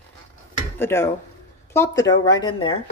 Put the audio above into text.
The dough. Plop the dough right in there.